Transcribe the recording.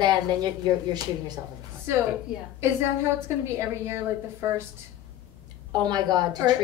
Then you're shooting yourself in the foot. So Yeah. is that how it's gonna be every year, like the first? Oh my God, to